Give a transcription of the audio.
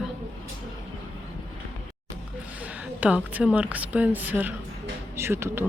Так, це Марк Спенсер. Що тут у